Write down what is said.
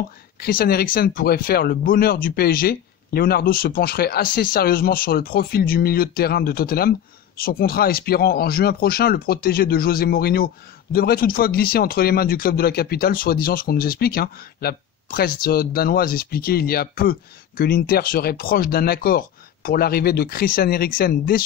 Christian Eriksen pourrait faire le bonheur du PSG. Leonardo se pencherait assez sérieusement sur le profil du milieu de terrain de Tottenham. Son contrat expirant en juin prochain, le protégé de José Mourinho devrait toutefois glisser entre les mains du club de la capitale, soi-disant ce qu'on nous explique. La presse danoise expliquait il y a peu que l'Inter serait proche d'un accord pour l'arrivée de Christian Eriksen dès